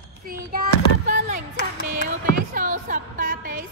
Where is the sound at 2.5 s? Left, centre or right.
Right.